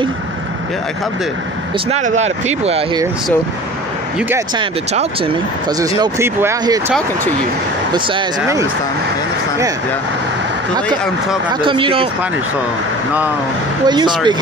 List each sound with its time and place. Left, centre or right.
1.9 s speech: right
4.6 s speech: right
7.9 s speech: centre
11.6 s speech: right
13.8 s speech: centre